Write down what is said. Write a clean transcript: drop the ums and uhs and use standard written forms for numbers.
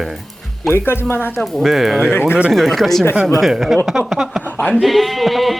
여기까지만 하자고. 네, 오늘은 여기까지만. 네. 안 되겠어.